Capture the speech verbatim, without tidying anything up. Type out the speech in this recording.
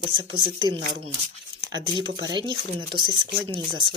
Бо це позитивна руна. А дві попередніх руни досить складні за своєю.